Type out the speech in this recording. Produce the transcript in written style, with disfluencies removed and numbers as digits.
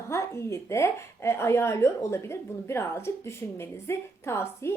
Daha iyi de ayarlıyor olabilir. Bunu birazcık düşünmenizi tavsiye